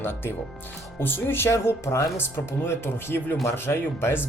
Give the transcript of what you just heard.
Альтернативу. У свою чергу Primex пропонує торгівлю маржею без